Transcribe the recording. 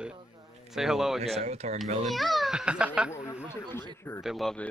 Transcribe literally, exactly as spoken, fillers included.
Say hello again. Nice avatar, Melon. They love it.